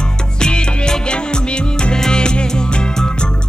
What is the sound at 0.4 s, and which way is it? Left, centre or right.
Music, left.